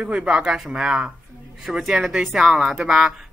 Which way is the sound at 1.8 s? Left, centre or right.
Centre.